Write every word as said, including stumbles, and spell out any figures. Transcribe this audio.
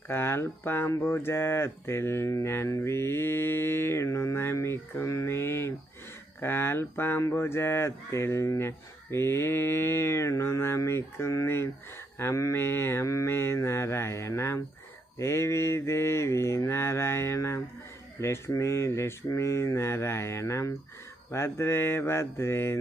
കാൽപ്പാമ്പുജത്തിൽ ഞാൻ വീണു നമിക്കുന്നേൻ, കാൽപ്പാമ്പുജത്തിൽ ഞാൻ വീണു നമിക്കുന്നേൻ. അമ്മേ അമ്മേ നാരായണ, ദേവി ദേവി നാരായണ, ലക്ഷ്മി ലക്ഷ്മി നാരായണ, ഭദ്രേ ഭദ്രേ.